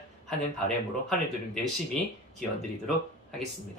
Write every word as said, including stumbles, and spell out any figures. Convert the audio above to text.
하는 바람으로 하늘도령 열심히 기원드리도록 하겠습니다.